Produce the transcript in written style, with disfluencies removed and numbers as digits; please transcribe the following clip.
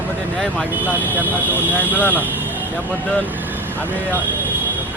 मध्ये न्याय मागितला आणि त्यांना तो न्याय मिळाला, त्याबद्दल आम्ही.